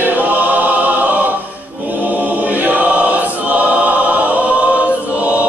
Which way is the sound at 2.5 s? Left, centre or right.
Right.